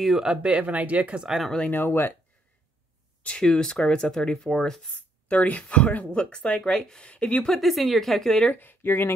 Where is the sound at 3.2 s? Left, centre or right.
Centre.